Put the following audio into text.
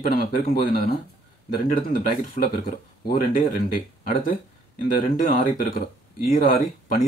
இப்போ நம்ம பெருக்கும்போது என்னதுன்னா இந்த ரெண்டு இடத்துல இந்த ப்ராக்கெட் ஃபுல்லாக பெருக்கிறோம். ஓ ரெண்டு ரெண்டு. அடுத்து இந்த 2 6 பெருக்கிறோம். ஈராறு 12.